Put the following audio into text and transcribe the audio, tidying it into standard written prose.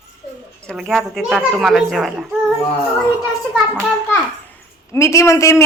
चला घ्या आता ते ताट तुम्हाला जेवायला. मी ती म्हणते मी.